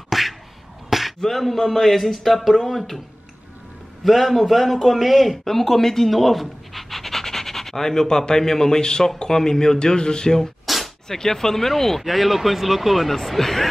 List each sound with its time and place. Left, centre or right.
0.1 s a sound: centre
1.2 s speech: centre
4.0 s speech: centre
5.4 s speech: centre; by 10.4 s left
10.7 s a sound: centre
11.1 s speech: centre
12.0 s speech: centre